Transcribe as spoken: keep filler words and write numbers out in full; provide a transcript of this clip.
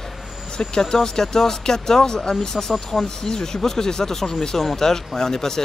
Il serait quatorze, quatorze, quatorze à mille cinq cent trente-six. Je suppose que c'est ça. De toute façon, je vous mets ça au montage. Ouais, on est passé.